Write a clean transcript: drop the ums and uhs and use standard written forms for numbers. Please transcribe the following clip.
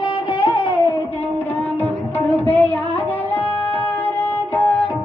ಜಂಗಮ ಕೃಪೆಯಾಗಲಾರದು.